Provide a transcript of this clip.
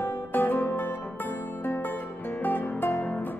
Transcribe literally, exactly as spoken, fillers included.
(no speech)